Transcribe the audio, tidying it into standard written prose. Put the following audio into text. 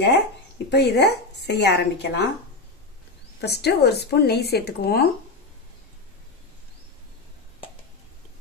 இப்போ இதை செய்ய ஆரம்பிக்கலாம். ஃபஸ்ட்டு ஒரு ஸ்பூன் நெய் சேர்த்துக்குவோம்.